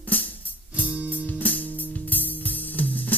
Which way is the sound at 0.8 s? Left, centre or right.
Right.